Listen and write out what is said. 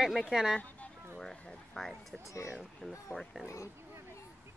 All right, McKenna. We're ahead 5-2 in the fourth inning.